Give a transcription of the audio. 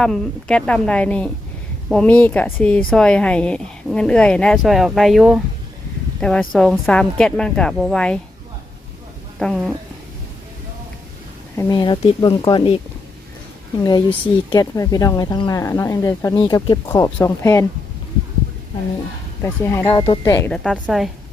ำแก๊สดำใดนี่ บ่มีกะสีซอยให้เงินเอื้อยและซอยออกได้อยู่ แต่ว่าสองสามแก๊สมันกะบ่ไหว ต้อง ให้แม่เราติดเบิ่งก่อนอีก ยังเหลืออยู่สี่แก๊สไว้พี่น้องไว้ทางหน้าเนาะยังเหลือเท่านี้กับเก็บขอบสองแผ่น อันนี้ก็สิให้เราเอาตัวแตกเดี๋ยวตัดใส่